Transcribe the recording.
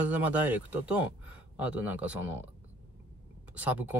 ズマダイレクトと、あとなんかその、サブコ